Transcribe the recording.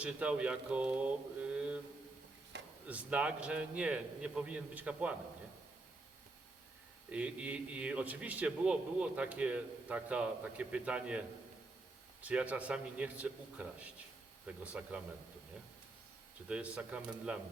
Czytał jako znak, że nie powinien być kapłanem, nie? I oczywiście było takie pytanie, czy ja czasami nie chcę ukraść tego sakramentu, nie? Czy to jest sakrament dla mnie?